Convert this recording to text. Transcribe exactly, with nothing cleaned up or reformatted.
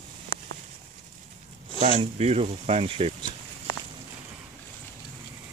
Fan, beautiful fan-shaped.